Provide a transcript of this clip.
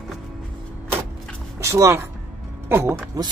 Шланг. Ого,